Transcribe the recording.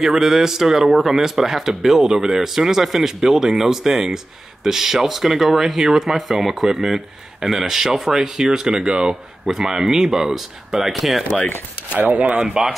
Get rid of this, still got to work on this, but I have to build over there. As soon as I finish building those things, the shelf's gonna go right here with my film equipment, and then a shelf right here is gonna go with my amiibos. But I can't, like, I don't wanna unbox